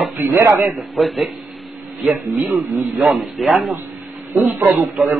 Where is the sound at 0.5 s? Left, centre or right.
Right.